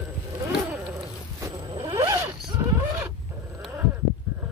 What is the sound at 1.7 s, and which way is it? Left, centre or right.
Zipper, right.